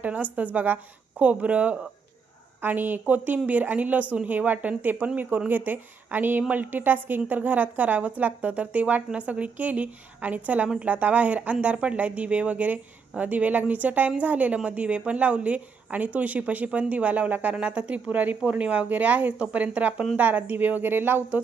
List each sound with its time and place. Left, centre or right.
0.0 s a woman's voice: right